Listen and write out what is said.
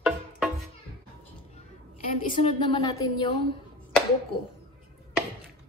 And isunod naman natin yung buko.